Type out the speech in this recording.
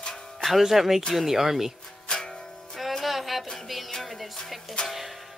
How does that make you in the army? I don't know. I happened to be in the army. They just picked us.